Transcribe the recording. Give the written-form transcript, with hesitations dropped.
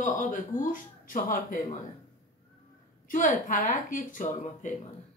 آب گوشت 4 پیمانه، جو پرک 1/4 پیمانه.